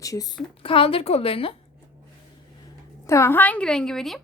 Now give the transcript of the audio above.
Açıyorsun. Kaldır kollarını. Tamam, hangi rengi vereyim?